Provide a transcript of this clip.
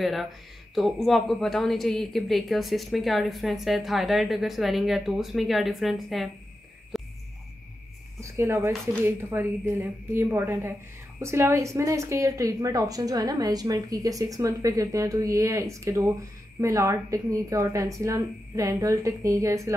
वगैरह, तो वो आपको पता होनी चाहिए कि ब्रेकियल सिस्ट में क्या डिफरेंस है, थायराइड अगर स्वेलिंग है तो उसमें क्या डिफरेंस है। तो उसके अलावा इससे भी एक दफ़ा रीड ले लें, ये इंपॉर्टेंट है। उसके अलावा इसमें ना इसके ये ट्रीटमेंट ऑप्शन जो है ना मैनेजमेंट की कि 6 मंथ पे करते हैं, तो ये है इसके दो, मेलार्ड टेक्निक है और टेंसिला रैंडल टेक्निक है। इसके।